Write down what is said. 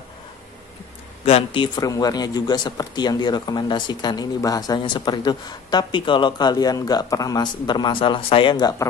Ganti firmware-nya juga seperti yang direkomendasikan, ini bahasanya seperti itu. Tapi kalau kalian nggak pernah bermasalah, saya nggak pernah.